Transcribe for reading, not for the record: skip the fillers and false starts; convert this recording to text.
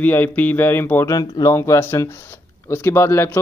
Very important long question. उसके बाद।